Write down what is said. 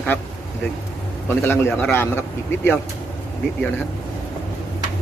ครับ ตอนนี้กำลังเหลืองอารามนะครับ อีกนิดเดียว นิดเดียวนะฮะ